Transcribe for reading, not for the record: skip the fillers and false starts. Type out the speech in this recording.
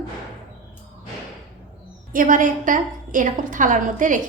এবারে একটা এরকম থালার মধ্যে রেখে।